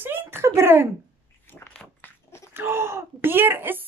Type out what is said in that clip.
Gebring. Oh, Beer is